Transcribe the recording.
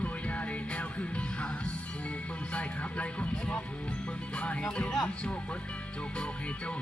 อย่าได้แอวขึ้นหา ผูกเบิ่งซ้ายขับไล่ความชั่ว ผูกเบิ่งขวาให้เจ้ามีโชคเบิด โจกโลกให้เจ้า